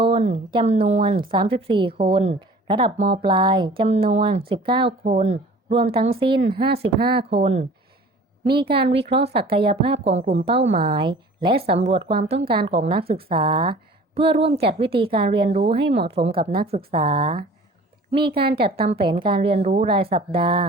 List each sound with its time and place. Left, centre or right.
0.0 s a woman's voice: right
7.0 s speech: right
7.3 s a woman's voice: right
8.7 s speech: right
9.0 s a woman's voice: right